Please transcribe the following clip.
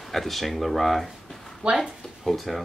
At the Shangri-La. What? Hotel.